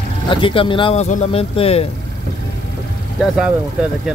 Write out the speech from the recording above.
Aquí caminaban solamente, ya saben ustedes quiénes.